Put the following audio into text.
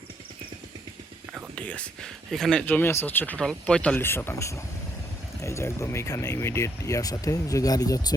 এখন ঠিক আছে। এখানে জমি আছে হচ্ছে টোটাল 45 শতাংশ। এই যে একদম এখানে ইমিডিয়েট ইয়ার সাথে যে গাড়ি যাচ্ছে।